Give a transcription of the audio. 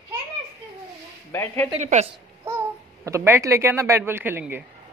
है ना इसके? बैट है तेरे पास? हो. हाँ, तो बैट लेके आना, बैट बॉल खेलेंगे.